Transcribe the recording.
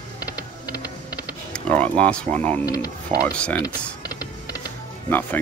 Alright, last one on 5 cents. Nothing.